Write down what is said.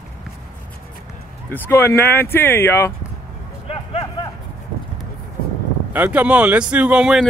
The score 9-10, y'all. Now come on, let's see who's gonna win.